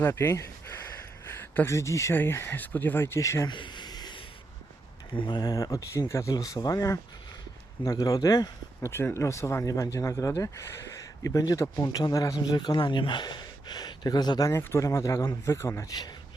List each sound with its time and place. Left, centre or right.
0.0 s speech: left
1.3 s a sound: left
1.7 s speech: left
3.2 s speech: left
3.4 s a sound: left
5.1 s speech: left
6.3 s speech: left
8.9 s speech: left
11.8 s a man's voice: left
12.5 s speech: left
14.5 s speech: left
15.9 s a man's voice: left